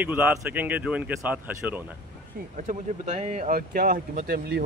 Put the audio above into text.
गुजार सकेंगे जो इनके साथ हशर होना है। अच्छा, मुझे बताएं क्या हिकमत अमली?